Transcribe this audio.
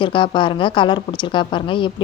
இருக்கா பாருங்கள், கலர் பிடிச்சிருக்கா பாருங்கள், எப்படி.